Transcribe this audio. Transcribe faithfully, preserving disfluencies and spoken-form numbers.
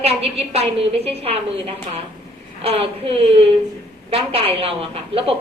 การยิบยิบปลายมือไม่ใช่ชามือนะคะเอ่อคือ ร่างกายเราอะค่ะ ระบบ